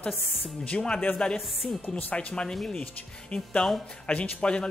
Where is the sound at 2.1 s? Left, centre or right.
Left.